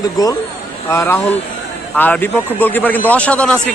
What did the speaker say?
গোল রাহুল, আর বিপক্ষ গোলকিপার কিন্তু অসাধারণ আজকে।